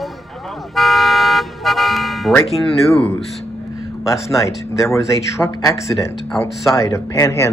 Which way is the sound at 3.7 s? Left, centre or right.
Centre.